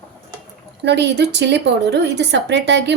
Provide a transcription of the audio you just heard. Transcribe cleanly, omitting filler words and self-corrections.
ನೋಡಿ, ಇದು chilli powder. ಇದು ಸಪ್ರೇಟಾಗಿ.